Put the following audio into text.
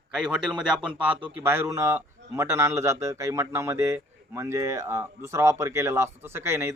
काही हॉटेलमध्ये आपण पाहतो की बाहेरून मटण आणलं जातं, काही मटणामध्ये म्हणजे दुसरा वापर केलेला असतो, तसं काही नाही.